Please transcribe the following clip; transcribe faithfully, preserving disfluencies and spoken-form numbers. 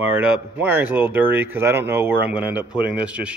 Wired up. Wiring's a little dirty because I don't know where I'm gonna end up putting this just